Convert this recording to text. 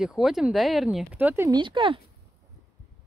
Ходим, да, Эрни? Кто ты, Мишка?